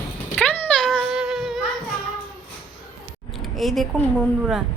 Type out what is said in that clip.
এই দেখুন বন্ধুরা।